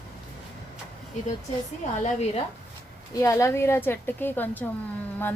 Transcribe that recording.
ఇది వచ్చేసి అలవీరా. ఈ అలవీరా చెట్టుకి కొంచెం.